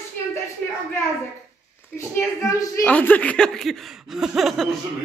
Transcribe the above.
Świąteczny obrazek. Już nie zdążyli. A tak jaki. Już nie zdążymy.